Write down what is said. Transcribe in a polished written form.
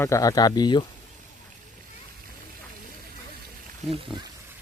อากาศดีอยู่